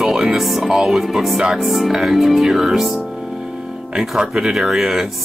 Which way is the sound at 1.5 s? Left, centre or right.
Centre.